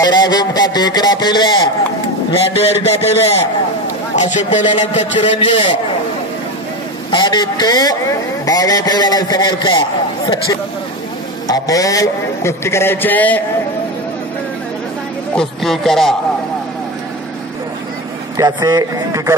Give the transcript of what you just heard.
गोमटा देखरा पैलवान, लांडेवाडीचा पैलवान, अशोक पैलवानांचा चिरंजीव आणि तो बाबा पैलवान समोरचा सचिन. अमोल कुस्ती करायचे, कुस्ती करा. त्याचे स्पीकर.